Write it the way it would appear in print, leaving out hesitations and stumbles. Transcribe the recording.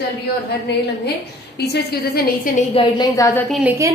चल रही है और हर नए लम्हे टीचर्स की वजह से नई से नई गाइडलाइंस आ जाती हैं, लेकिन।